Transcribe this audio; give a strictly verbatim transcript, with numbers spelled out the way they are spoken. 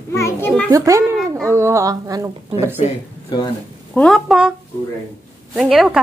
Ya ben. Oh, anu pembersih. Gimana? Ngapa? Goreng. Ning kene.